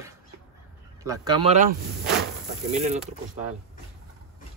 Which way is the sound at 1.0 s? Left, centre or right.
Centre.